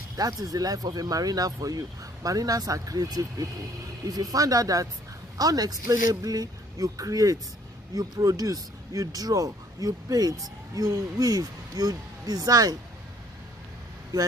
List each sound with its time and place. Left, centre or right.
0.2 s speech: right
14.1 s speech: right